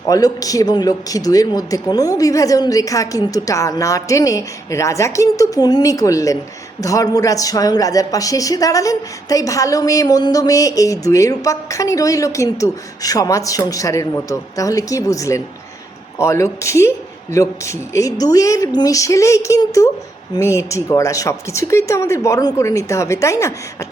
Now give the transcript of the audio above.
অলক্ষ্মী এবং লক্ষ্মী দুয়ের মধ্যে কোনো বিভাজন রেখা কিন্তু না টেনে রাজা কিন্তু পুণ্যি করলেন। ধর্মরাজ স্বয়ং রাজার পাশে এসে দাঁড়ালেন। তাই ভালো মেয়ে মন্দ মেয়ে এই দুয়ের উপাখ্যানই রইল কিন্তু সমাজ সংসারের মতো। তাহলে কি বুঝলেন? অলক্ষ্মী লক্ষ্মী এই দুয়ের মিশেলেই কিন্তু মেয়েটি গড়া। সব কিছুকেই তো আমাদের বরণ করে নিতে হবে, তাই না? আর